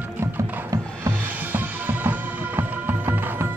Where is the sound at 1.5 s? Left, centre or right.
Right.